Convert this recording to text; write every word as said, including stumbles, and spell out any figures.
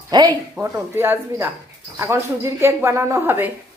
এই মটন, তুই আসবি না, এখন সুজির কেক বানানো হবে।